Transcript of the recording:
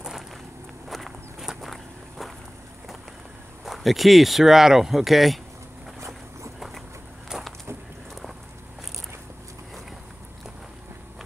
Aqui, Cerrado, okay?